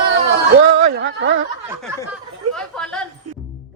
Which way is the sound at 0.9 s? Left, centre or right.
Right.